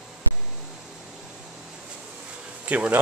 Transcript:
Okay, we're now